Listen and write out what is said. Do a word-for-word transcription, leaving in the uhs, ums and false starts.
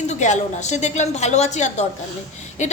কিন্তু গেল না, সে দেখলাম ভালো আছি, আর দরকার নেই। এটা।